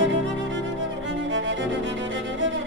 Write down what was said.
(no speech)